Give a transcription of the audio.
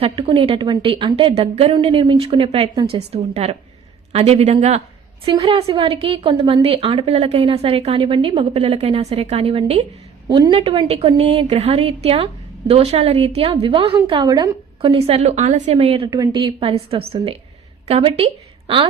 కట్టుకునేటటువంటి, అంటే దగ్గరుండి నిర్మించుకునే ప్రయత్నం చేస్తూ ఉంటారు. అదేవిధంగా సింహరాశి వారికి కొంతమంది ఆడపిల్లలకైనా సరే కానివ్వండి, మగపిల్లలకైనా సరే కానివ్వండి, ఉన్నటువంటి కొన్ని గ్రహరీత్యా దోషాల రీత్యా వివాహం కావడం కొన్నిసార్లు ఆలస్యమయ్యేటటువంటి పరిస్థితి వస్తుంది. కాబట్టి ఆ